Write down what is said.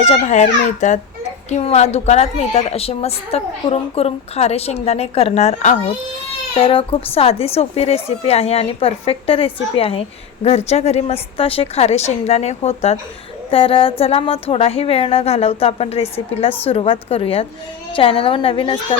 बाहेर मिळतात किंवा दुकानात मिळतात असे मस्त कुरुम कुरुम खारे शेंगदाणे करणार आहोत. तर खूप साधी सोपी रेसिपी आहे आणि परफेक्ट रेसिपी आहे. घरच्या घरी मस्त असे खारे शेंगदाणे होतात. तर चला मग थोडाही वेळ न घालवता आपण रेसिपीला सुरुवात करूयात. चॅनलवर नवीन असताल.